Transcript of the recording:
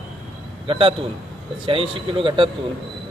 गटातून, 86 किलो गटातून.